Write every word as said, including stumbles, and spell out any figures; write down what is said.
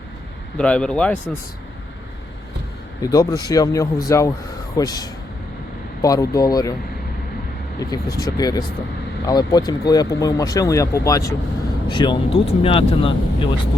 Driver license. І добре, що я в нього взяв хоч пару доларів, якихось чотириста. Але потім, коли я помив машину, я побачив, що он тут вмятина і ось тут.